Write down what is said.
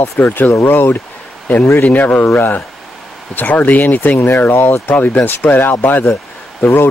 Or to the road, and really never, it's hardly anything there at all. It's probably been spread out by the road.